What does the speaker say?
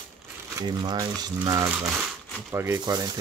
E mais nada. Eu paguei 40.